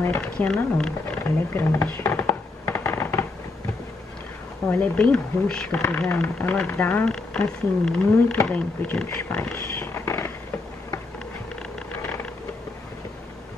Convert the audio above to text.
É pequena não, ela é grande. Olha, é bem rústica, tá vendo? Ela dá, assim, muito bem pro Dia dos Pais.